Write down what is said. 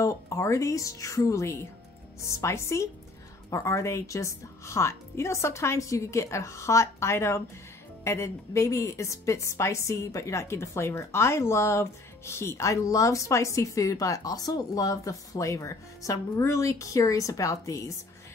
So are these truly spicy or are they just hot? You know, sometimes you could get a hot item and then maybe it's a bit spicy, but you're not getting the flavor. I love heat. I love spicy food, but I also love the flavor. So I'm really curious about these.